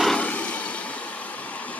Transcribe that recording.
(no speech)